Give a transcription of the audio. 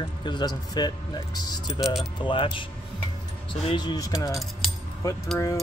because it doesn't fit next to the latch. So these you're just gonna put through.